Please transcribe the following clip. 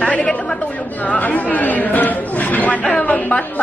Pwede ka matulog nga. As in, mag-bus.